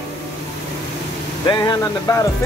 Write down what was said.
They ain't have nothing to buy the